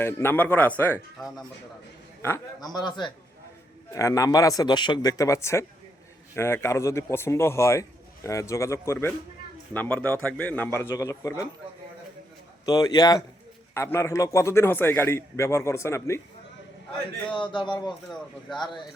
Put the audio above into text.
Number করা আছে? হ্যাঁ, নাম্বার করা আছে। হ্যাঁ। নাম্বার আছে। নাম্বার আছে। দর্শক দেখতে পাচ্ছেন, কারো যদি পছন্দ হয় যোগাযোগ করবেন, নাম্বার দেওয়া থাকবে, নাম্বারে যোগাযোগ করবেন। তো আপনার হলো কতদিন হচ্ছে এই গাড়ি ব্যবহার করছেন আপনি? আমি তো 10-12 বছর ব্যবহার করছি আর।